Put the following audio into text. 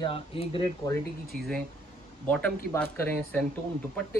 A grade quality की चीज़ें। Bottom की बात करें, सेंतून दुपट्टे।